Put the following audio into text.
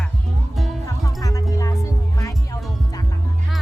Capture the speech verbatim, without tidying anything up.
ทำห้องพักนักกีฬาซึ่งไม้ที่เอาลงจากหลัง